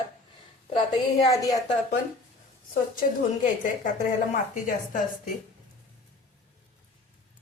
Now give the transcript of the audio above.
तर आता हे आधी आता आपण स्वच्छ धुवून घ्यायचं आहे, का तर ह्याला माती जास्त असते.